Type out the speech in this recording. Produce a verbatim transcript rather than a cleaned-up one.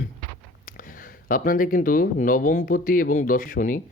আপনাদের কিন্তু নবমপতি এবং দশ শনি।